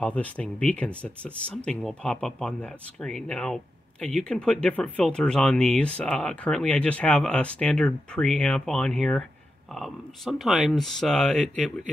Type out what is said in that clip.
While this thing beacons, that something will pop up on that screen. Now, you can put different filters on these. Currently, I just have a standard preamp on here. Sometimes it